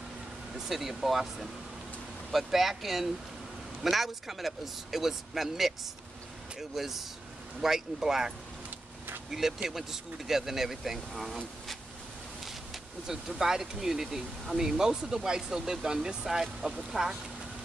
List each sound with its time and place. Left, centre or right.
0.7 s speech: centre
8.6 s vehicle: right
9.3 s speech: centre
13.0 s speech: centre